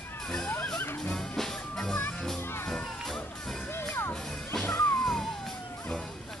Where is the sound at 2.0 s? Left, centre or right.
Left.